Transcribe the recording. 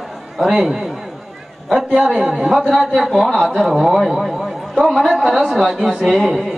અરે અત્યારે મધરાતે કોણ હાજર હોય? તો મને તરસ લાગી છે.